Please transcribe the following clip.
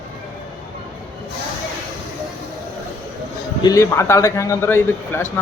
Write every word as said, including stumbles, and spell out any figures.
ಇಲ್ಲಿ ಮಾತಾಡಕ್ಕೆ ಹೆಂಗಂದ್ರೆ ಇದಕ್ಕೆ ಫ್ಲ್ಯಾಶ್.